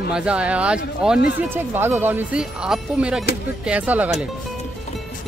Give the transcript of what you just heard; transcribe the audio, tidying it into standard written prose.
मज़ा आया आज। और निशी, अच्छा एक बात बताओ निशी, आपको मेरा गिफ्ट कैसा लगा लेकर?